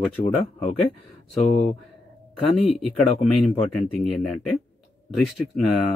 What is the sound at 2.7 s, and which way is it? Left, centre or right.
Speech, centre.